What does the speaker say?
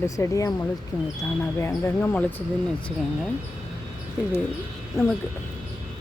செடியாக முளைக்குங்க தானாகவே. அங்கங்கே முளைச்சிதுன்னு வச்சுக்கோங்க. இது நமக்கு.